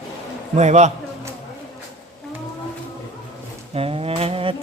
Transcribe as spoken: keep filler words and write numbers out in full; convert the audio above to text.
เมื่อยบ่ เออ